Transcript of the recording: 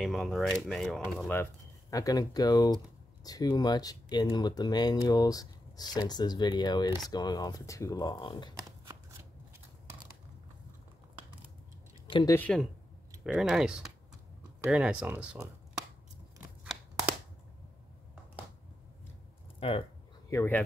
Name on the right, manual on the left. Not gonna go too much in with the manuals since this video is going on for too long. Condition, very nice. Very nice on this one. All right, here we have